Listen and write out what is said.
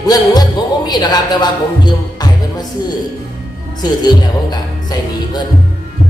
เงินผมบ่มีนะครับ แต่ว่าผมยืมอ้ายเพิ่นมาซื้อ ซื้อถือแล้วผมก็ใส่หนี้เพิ่น